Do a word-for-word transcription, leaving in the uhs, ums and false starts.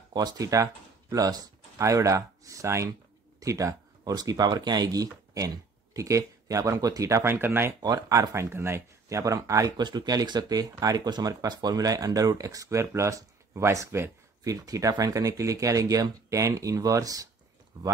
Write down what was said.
Cos theta plus iota sine theta और उसकी power क्या आएगी? एन। ठीक है, तो यहाँ पर हमको थीटा फाइंड करना है और आर फाइंड करना है। तो यहाँ पर हम R equal to क्या लिख सकते हैं? R equal to हमारे पास फॉर्मूला है under root x square plus y square। फिर थीटा फाइंड करने के लिए क्या लेंगे हम? Tan inverse.